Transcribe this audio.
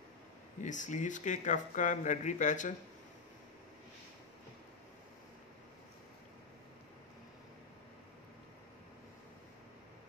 ये स्लीव्स के कफ का एम्ब्रॉयडरी पैच है।